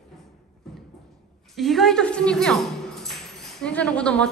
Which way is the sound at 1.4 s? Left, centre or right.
Centre.